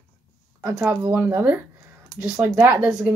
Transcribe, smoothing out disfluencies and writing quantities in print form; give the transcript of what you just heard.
On top of one another. Just like that. That's going to